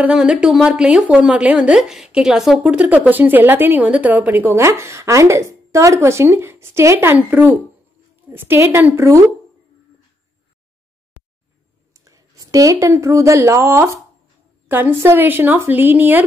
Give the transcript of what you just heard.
வந்து 2 மார்க்லையும் 4 மார்க்லையும் வந்து கேட்கலாம். ஸோ கொடுத்துருக்க கொஸ்டின்ஸ் எல்லாத்தையும் நீங்கள் வந்து த்ரோ பண்ணிக்கோங்க. And third question, state and prove the law of conservation of linear.